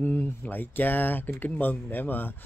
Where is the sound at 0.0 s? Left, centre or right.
Left.